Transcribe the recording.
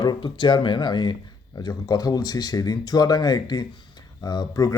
ভারপ্রাপ্ত চেয়ারম্যান, আমি যখন কথা বলছি সেই দিন চুয়াডাঙ্গায় একটি প্রোগ্রাম।